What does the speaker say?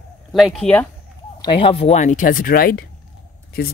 Like here, I have one, it has dried. It is